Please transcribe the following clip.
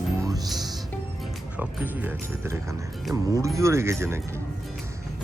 সব কিছুই আছে এদের এখানে। মুরগিও রেখেছে নাকি?